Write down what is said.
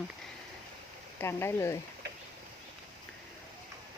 กางได้เลย